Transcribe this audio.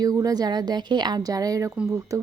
ভিডিওগুলো যারা দেখে আর যারা এরকম ভুক্ত।